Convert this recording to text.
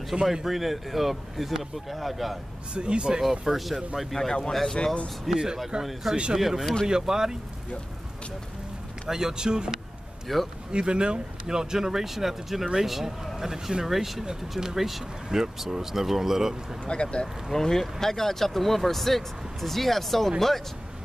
Somebody bring that, is in the book of Haggai. So you said first chapter might be like 1 and 6. Yeah, like 1 and 6. Curse shall be the fruit of your body. Yep. Like your children. Yep. Even them, you know, generation after generation after generation after generation. Yep. So it's never gonna let up. I got that. Go ahead. Haggai chapter 1 verse 6 says, "Ye have sown much,